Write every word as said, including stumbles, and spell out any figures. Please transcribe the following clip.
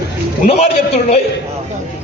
ఉన్నమాట చెప్తున్నాడు.